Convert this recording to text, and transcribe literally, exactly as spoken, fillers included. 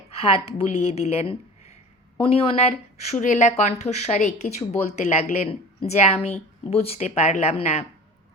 হাত বুলিয়ে দিলেন। উনি ওনার সুরেলা কণ্ঠস্বরে কিছু বলতে লাগলেন, যা আমি বুঝতে পারলাম না।